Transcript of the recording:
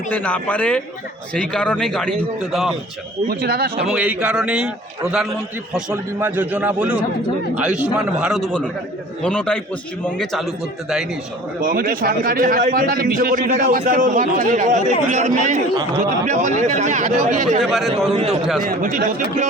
না পারে, সেই কারণেই গাড়ি ঢুকতে দেওয়া হচ্ছে না। বলছি দাদা, এবং এই কারণেই প্রধানমন্ত্রী ফসল বীমা যোজনা বলুন, আয়ুষ্মান ভারত বলুন, কোনোটাই পশ্চিমবঙ্গে চালু করতে দেয়নি এই সরকার। বলছি সরকারি হাসপাতালে বিশেষ সুবিধা পাচ্ছে প্রভাবশালীরা। জ্যোতিপ্রিয়র মেয়ে, জ্যোতিপ্রিয় মল্লিকের মেয়ে আজও গিয়েছে। হতে পারে, তদন্তে উঠে আসবে। বলছি জ্যোতিপ্রিয়।